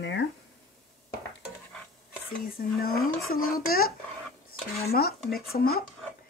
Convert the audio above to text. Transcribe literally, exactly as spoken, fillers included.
There. Season those a little bit. Stir them up, mix them up.